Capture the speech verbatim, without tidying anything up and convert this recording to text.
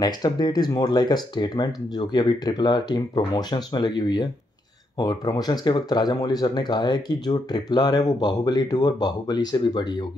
Next update is more like a statement, जो कि अभी triple R team promotions में लगी हुई है। और प्रमोशंस के वक्त राजामौली सर ने कहा है कि जो ट्रिपल आर है वो बाहुबली टू और बाहुबली से भी बड़ी होगी।